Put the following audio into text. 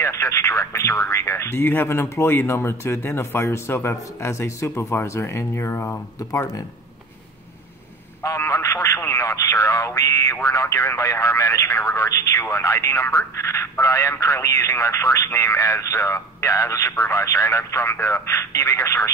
Yes, that's correct, Mr. Rodriguez. Do you have an employee number to identify yourself as a supervisor in your department? Unfortunately not, sir. We were not given by higher management in regards to an ID number, but I am currently using my first name as a supervisor, and I'm from the eBay customer.